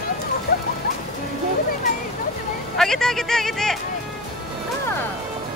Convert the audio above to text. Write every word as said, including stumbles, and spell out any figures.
あげてあげてあげて。